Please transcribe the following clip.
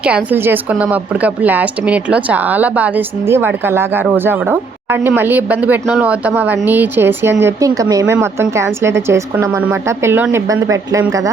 Cancel చేసుకున్నాం అప్పటికప్పుడు last మినిట్లో. చాలా బాధేసింది వాడికి అలాగా రోజు అవ్వడం. వాడిని మళ్ళీ ఇబ్బంది పెట్టిన వాళ్ళు అవుతాం అవన్నీ చేసి అని చెప్పి ఇంకా మేమే మొత్తం క్యాన్సిల్ అయితే చేసుకున్నాం అనమాట. పిల్లోడిని ఇబ్బంది పెట్టలేం కదా.